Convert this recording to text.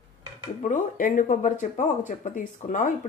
ఇప్పుడు ఎండు కొబ్బరి చిప్ప ఒక చిప్ప తీసుకున్నాం. ఇప్పుడు